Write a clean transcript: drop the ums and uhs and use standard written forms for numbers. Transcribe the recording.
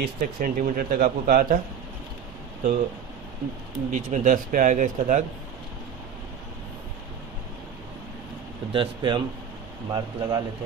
20 तक सेंटीमीटर तक आपको कहा था, तो बीच में 10 पे आएगा इसका दाग, तो 10 पे हम मार्क लगा लेते हैं।